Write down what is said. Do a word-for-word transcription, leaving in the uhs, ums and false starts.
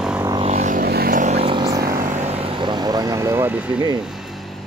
Orang-orang yang lewat di sini.